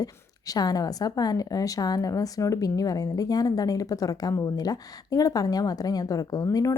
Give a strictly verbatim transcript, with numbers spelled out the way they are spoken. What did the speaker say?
ഷാനവാസ്. അപ്പോൾ ഷാനവാസിനോട് ബിന്നി പറയുന്നുണ്ട്, ഞാൻ എന്താണെങ്കിലും ഇപ്പോൾ തുറക്കാൻ പോകുന്നില്ല, നിങ്ങൾ പറഞ്ഞാൽ മാത്രമേ ഞാൻ തുറക്കൂ. നിന്നോട്.